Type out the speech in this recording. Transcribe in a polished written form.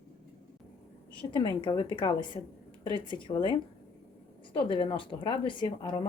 Шитименька випікалася 30 хвилин, 190 градусів, аромат.